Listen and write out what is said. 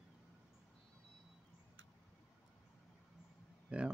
Yeah,